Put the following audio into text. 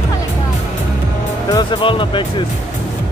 Θες να σε βάλω να παίξεις;